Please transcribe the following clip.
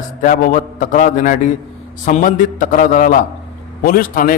त्याबाबत तक्रार देण्यासाठी संबंधित तक्रारदाराला पोलीस ठाणे.